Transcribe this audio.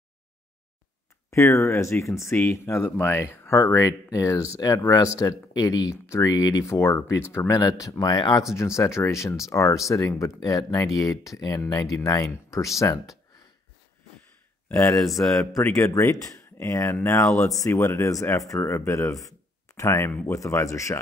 Here, as you can see, now that my heart rate is at rest at 83, 84 beats per minute, my oxygen saturations are sitting at 98 and 99%. That is a pretty good rate. And now let's see what it is after a bit of time with the visor shut.